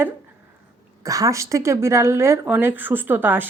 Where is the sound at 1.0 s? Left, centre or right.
Right.